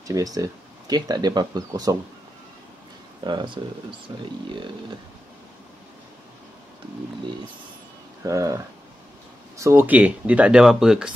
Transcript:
Macam biasa. Okey, tak ada apa-apa, kosong. So saya tulis. So okey, dia tak ada apa-apa.